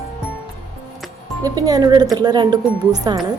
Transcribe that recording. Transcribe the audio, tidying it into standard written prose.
ഇപ്പം ഞാനിവിടെ എടുത്തിട്ടുള്ള 2 കുബൂസാണ്.